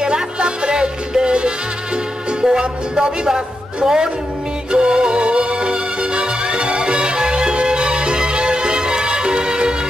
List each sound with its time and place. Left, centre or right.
0.0 s music: right